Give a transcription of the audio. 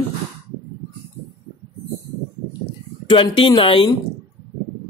29.